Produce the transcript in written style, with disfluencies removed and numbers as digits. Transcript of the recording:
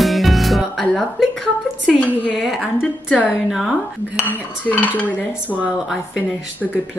Got a lovely cup of tea here and a donut. I'm going to enjoy this while I finish The Good Place.